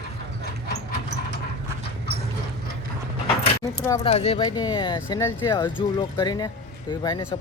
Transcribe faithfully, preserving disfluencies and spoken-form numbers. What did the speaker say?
મિત્રો, આપણા અજયભાઈની ચેનલ છે હજુ વ્લોગ કરીને, તો એ ભાઈને.